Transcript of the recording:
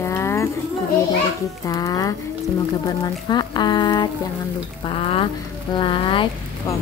Video dari kita, semoga bermanfaat. Jangan lupa like,